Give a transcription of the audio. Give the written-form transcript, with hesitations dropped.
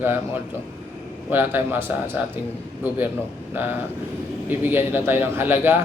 Mga lods, no? Wala tayong maasahan sa ating gobyerno na bibigyan nila tayo ng halaga.